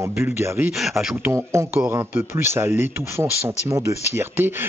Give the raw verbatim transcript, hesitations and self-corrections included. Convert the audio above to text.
En Bulgarie, ajoutant encore un peu plus à l'étouffant sentiment de fierté.